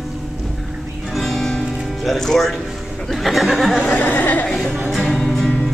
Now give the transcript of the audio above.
Is that a chord?